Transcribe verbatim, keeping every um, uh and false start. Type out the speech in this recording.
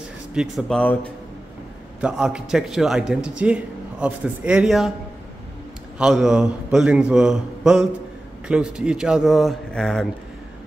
Speaks about the architectural identity of this area, how the buildings were built close to each other, and